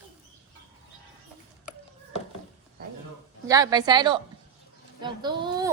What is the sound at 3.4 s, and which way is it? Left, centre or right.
A woman's voice, centre.